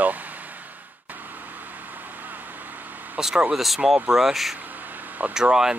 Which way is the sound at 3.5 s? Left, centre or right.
Centre.